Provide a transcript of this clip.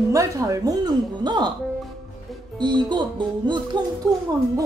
정말 잘 먹는구나. 이거 너무 통통한 거.